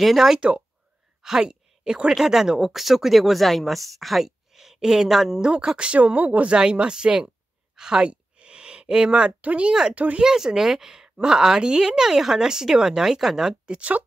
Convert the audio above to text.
れないと。はい。これただの憶測でございます。はい。何の確証もございません。はい。まあ、とりあえずね、まあ、ありえない話ではないかなって、ちょっ